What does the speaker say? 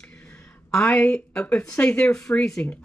If say they're freezing,